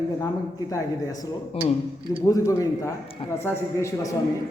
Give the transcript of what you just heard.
ಇದು ನಾಮಾಂಕಿತ ಆಗಿದೆ ಹೆಸರು. ಇದು ಬೂದುಗುವೆ ಅಂತ ರಸಸಿದ್ದೇಶ್ವರ ಸ್ವಾಮಿ.